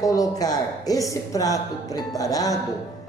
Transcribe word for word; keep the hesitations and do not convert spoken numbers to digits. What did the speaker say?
Colocar esse prato preparado.